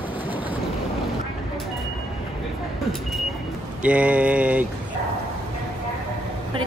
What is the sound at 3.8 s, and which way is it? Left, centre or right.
Mantra, centre.